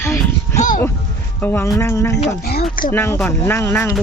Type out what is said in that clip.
ระวังนั่งนั่งก่อน แล้วเกือบ นั่งก่อนนั่งนั่ง